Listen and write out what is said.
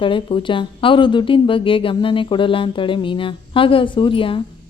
ಪೂಜಾ. ಅವರು ದುಡ್ಡಿನ ಬಗ್ಗೆ ಗಮನನೇ ಕೊಡಲ್ಲ ಅಂತಾಳೆ ಮೀನಾ. ಆಗ ಸೂರ್ಯ.